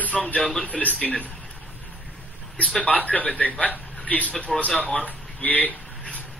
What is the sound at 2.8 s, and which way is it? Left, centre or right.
A man's voice, left.